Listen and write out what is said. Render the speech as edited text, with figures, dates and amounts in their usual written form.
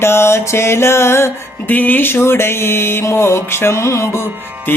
వెంకటాచలాధీశుడై మోక్షంబు.